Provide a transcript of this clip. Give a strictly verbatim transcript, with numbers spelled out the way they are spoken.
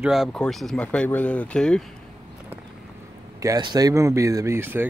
Drive, of course, is my favorite of the two. Gas saving would be the V six.